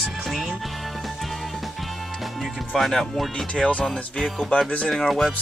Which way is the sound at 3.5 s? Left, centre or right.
Centre.